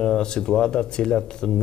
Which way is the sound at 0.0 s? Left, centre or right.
Left.